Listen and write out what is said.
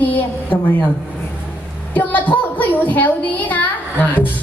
ทำไมอ่ะ ยมทูตเขาอยู่แถวนี้นะ น่ะ